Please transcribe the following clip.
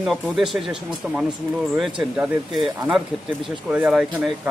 প্রদেশে যে সমস্ত মানুষগুলো রয়েছেন যাদেরকে আনার ক্ষেত্রে, বিশেষ করে যারা এখানে।